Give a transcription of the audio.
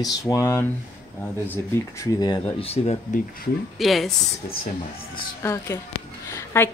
This one, there's a big tree there. That you see that big tree? Yes. It's the same as this one. Okay. I